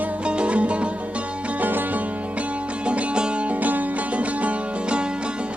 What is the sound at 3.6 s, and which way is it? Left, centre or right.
Music, right.